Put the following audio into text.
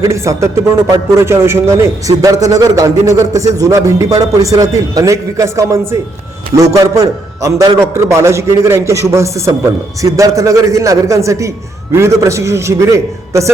सातत्यपूर्ण पाठपुराव्याच्या अनुषंगाने सिद्धार्थनगर, गांधीनगर तसेच जुना भेंडीपाडा परिसरातील अनेक विकास कामांचे लोकार्पण आमदार डॉक्टर बालाजी किणीकर यांच्या शुभहस्ते संपन्न. सिद्धार्थनगर येथील नागरिकांसाठी विविध प्रशिक्षण शिबिरे तसेच.